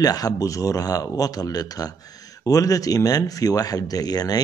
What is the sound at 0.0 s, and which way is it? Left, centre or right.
Speech, left.